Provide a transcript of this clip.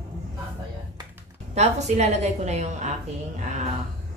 Tapos ilalagay ko na yung aking